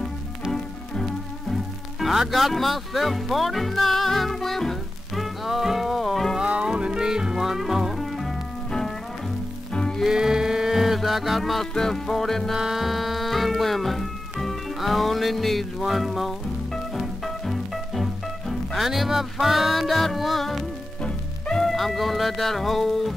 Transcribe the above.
I got myself 49 women. Oh, I only need one more. Yes, I got myself 49 women. I only needs one more. And if I find that one, I'm gonna let that whole